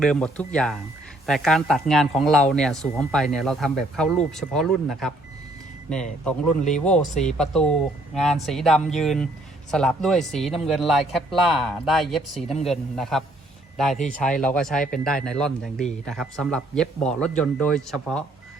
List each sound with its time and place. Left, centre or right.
0.0 s a man's voice: centre
7.1 s speech: left
7.3 s a man's voice: centre